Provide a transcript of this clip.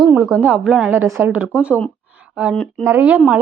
உங்களுக்கு வந்து அவ்வளோ நல்ல ரிசல்ட் இருக்கும். ஸோ நிறைய மழை.